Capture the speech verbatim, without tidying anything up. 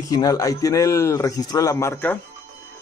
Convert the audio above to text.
Original. Ahí tiene el registro de la marca.